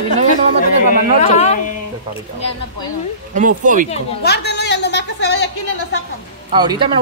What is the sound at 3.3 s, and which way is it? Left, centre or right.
Speech, right.